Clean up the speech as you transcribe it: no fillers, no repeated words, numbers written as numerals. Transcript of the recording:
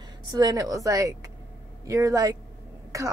So then it was like, you're like